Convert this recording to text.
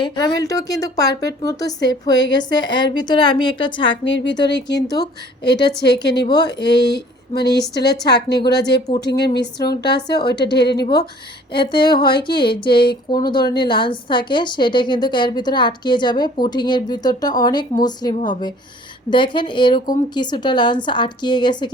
ক্যারামেলটাও কিন্তু পারফেক্ট মতো সেপ হয়ে গেছে। এর ভিতরে আমি একটা ছাঁকনির ভিতরে কিন্তু এটা ছেঁকে নিব। এই মানে স্টিলের ছাঁকনিগুলো যে পুডিংয়ের মিশ্রণটা আছে ওইটা ঢেলে নিব। এতে হয় কি যে কোনো ধরনের লাঞ্চ থাকে সেটা কিন্তু এর ভিতরে আটকিয়ে যাবে, পুডিংয়ের ভিতরটা অনেক মুসলিম হবে। দেখেন এরকম কিছুটা লাঞ্চ আটকিয়ে গেছে।